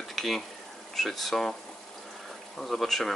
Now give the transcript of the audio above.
Czy co? No zobaczymy.